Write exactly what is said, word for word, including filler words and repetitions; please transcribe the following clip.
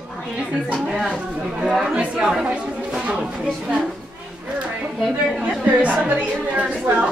Yeah, exactly. Okay. There, yeah, there is somebody in there as well.